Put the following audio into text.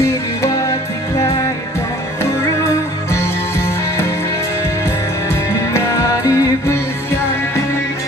Tini watwi khlai tongphuru. Nini bwskang twi.